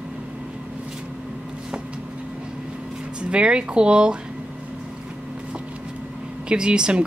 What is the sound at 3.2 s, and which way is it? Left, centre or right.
Speech, right.